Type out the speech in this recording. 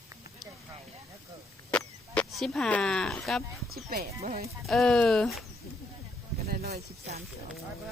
15 กับ 18 บ่เฮ้ย เออ ก็ได้ 113 สอบ.